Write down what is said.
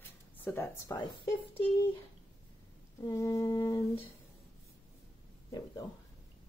So that's 550, and there we go.